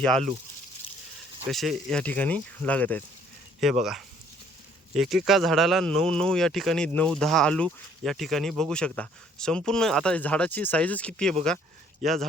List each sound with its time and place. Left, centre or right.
1.5 s a man's voice: centre
4.9 s a man's voice: centre